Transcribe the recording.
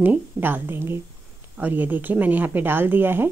डाल देंगे। और ये देखिए मैंने यहाँ पे डाल दिया है।